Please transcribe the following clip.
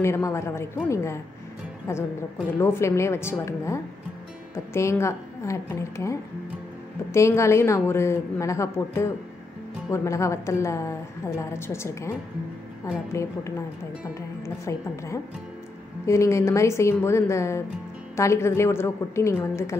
நிறமாக வர்ற வரைக்கும் நீங்கள் அது வந்து கொஞ்சம் லோ ஃப்ளேம்லேயே வச்சு வருங்க. இப்போ தேங்காய் ஆட் பண்ணியிருக்கேன். இப்போ தேங்காயிலையும் நான் ஒரு மிளகா போட்டு ஒரு மிளகா வத்தலில் அதில் அரைச்சி வச்சுருக்கேன். அதை அப்படியே போட்டு நான் இப்போ இது பண்ணுறேன், இதில் ஃப்ரை பண்ணுறேன். இது நீங்கள் இந்த மாதிரி செய்யும்போது இந்த தாளிக்கிறதுலேயே ஒரு தடவை கொட்டி நீங்கள் வந்து.